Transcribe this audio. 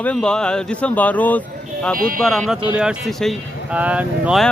December রোজ বুধবার আমরা চলে আসছি সেই নয়া।